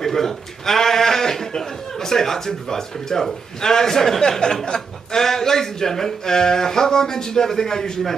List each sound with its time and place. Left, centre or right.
0.0 s a man's voice: centre